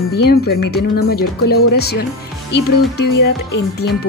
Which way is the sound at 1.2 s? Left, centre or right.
Left.